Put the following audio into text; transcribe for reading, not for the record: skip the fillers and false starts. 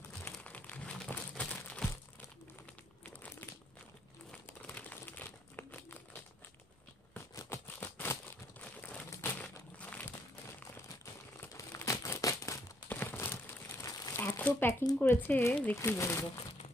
এত প্যাকিং করেছে যে কি বলবো।